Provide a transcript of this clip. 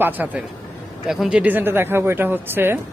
5 হাতের। তো এখন যে ডিজাইনটা দেখাবো এটা হচ্ছে